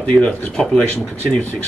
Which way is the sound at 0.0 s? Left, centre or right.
Centre.